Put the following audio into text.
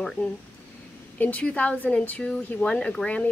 Norton. In 2002, he won a Grammy.